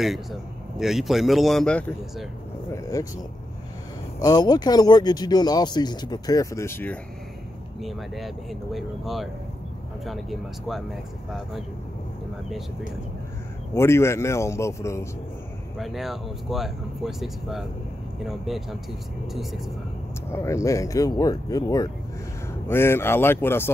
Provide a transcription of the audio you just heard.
Yeah, you play middle linebacker? Yes, sir. All right, excellent. What kind of work did you do in the offseason to prepare for this year? Me and my dad been hitting the weight room hard. I'm trying to get my squat max to 500 and my bench to 300. What are you at now on both of those? Right now on squat, I'm 465, and on bench, I'm 265. All right, man, good work, good work. Man, I like what I saw.